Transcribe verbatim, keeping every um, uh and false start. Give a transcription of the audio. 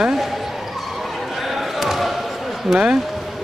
Ναι.